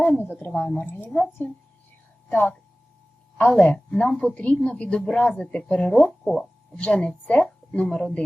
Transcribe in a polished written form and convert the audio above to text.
Закриваємо організацію. Так, але нам потрібно відобразити переробку вже не в цех номер 1.